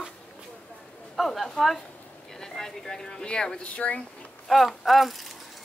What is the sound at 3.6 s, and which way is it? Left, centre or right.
Speech, left.